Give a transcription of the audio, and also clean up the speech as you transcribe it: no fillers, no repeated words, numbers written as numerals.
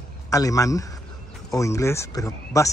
alemán o inglés, pero